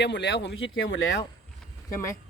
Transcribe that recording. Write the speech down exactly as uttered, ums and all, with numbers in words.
ลียร์หมดแล้วผมพิชิตเคลียร์หมดแล้ว ใช่ไหม